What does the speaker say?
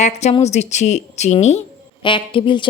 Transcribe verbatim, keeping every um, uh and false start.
এক চামচ দিচ্ছি চিনি, এক টেবিল।